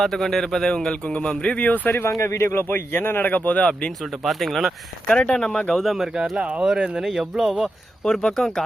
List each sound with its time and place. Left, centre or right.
0.0 s speech: centre; by 1.9 s left
2.0 s speech: left
2.5 s speech: left; by 3.9 s centre
4.0 s speech: centre
5.0 s speech: left
5.8 s speech: centre
6.3 s speech: right
8.0 s speech: centre